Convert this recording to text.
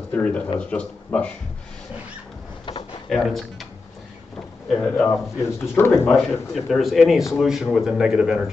Theory that has just mush. And it is disturbing mush if there is any solution with a negative energy.